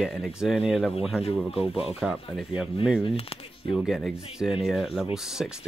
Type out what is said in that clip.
Get an Exurnia level 100 with a gold bottle cap, and if you have Moon, you will get an Exurnia level 60.